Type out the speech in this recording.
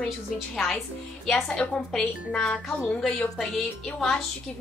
Uns 20 reais. E essa eu comprei na Kalunga e eu paguei, eu acho que